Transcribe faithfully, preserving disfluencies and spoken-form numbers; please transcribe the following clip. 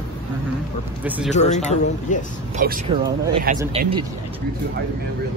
Mm-hmm. This is your first time? Corona. Yes. Post-Corona, it hasn't ended yet.